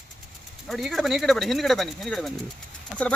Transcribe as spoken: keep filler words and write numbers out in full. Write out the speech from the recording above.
ನೋಡಿ, ಈ ಕಡೆ ಬನ್ನಿ, ಈ ಕಡೆ ಬನ್ನಿ, ಹಿಂದ್ಗಡೆ ಬನ್ನಿ, ಹಿಂದ್ಗಡೆ ಬನ್ನಿ ಒಂದ್ಸಲ.